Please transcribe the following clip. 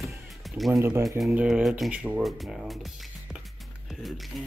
The window back in there, everything should work now. Let's hit.